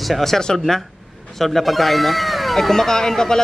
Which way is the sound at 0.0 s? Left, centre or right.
Centre.